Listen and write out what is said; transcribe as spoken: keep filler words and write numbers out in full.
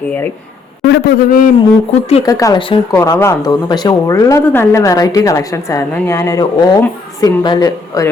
കയറി. ഇവിടെ പൊതുവേ മൂക്കുത്തിയൊക്കെ കളക്ഷൻ കുറവാന്ന് തോന്നുന്നു. പക്ഷെ ഉള്ളത് നല്ല വെറൈറ്റി കളക്ഷൻസ് ആയിരുന്നു. ഞാനൊരു ഓം സിമ്പൽ ഒരു.